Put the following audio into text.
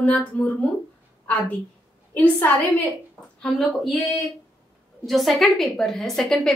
रघुनाथ मुर्मू आदि। इन सारे में हम लोग ये जो सेकंड पेपर है, सेकंड।